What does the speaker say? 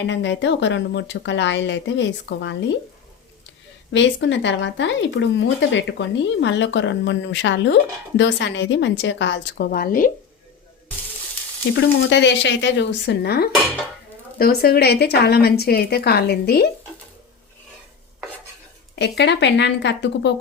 అయితే ఒక 2-3 చుక్కల ఆయిల్ అయితే వేసుకోవాలి. వేసుకున్న తర్వాత ఇప్పుడు మూత పెట్టుకొని మళ్ళీ ఒక 2-3 నిమిషాలు దోశ అనేది మంచిగా కాల్చుకోవాలి. ఇప్పుడు మూత తీసి అయితే చూస్తున్నా, దోశ కూడా అయితే చాలా మంచిగా అయితే కాలింది. ఎక్కడ పెన్నానికి అతుకుపోకుండా.